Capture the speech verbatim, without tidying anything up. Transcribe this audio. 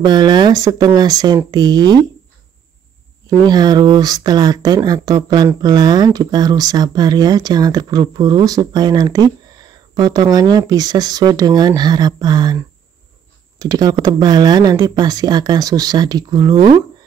Ketebalan setengah senti. Ini harus telaten atau pelan-pelan, juga harus sabar ya, jangan terburu-buru supaya nanti potongannya bisa sesuai dengan harapan. Jadi kalau ketebalan nanti pasti akan susah digulung.